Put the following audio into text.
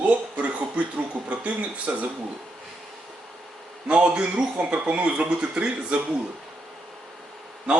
Блок, перехопити руку противника, все, забули. На один рух вам пропоную зробити три, забули. На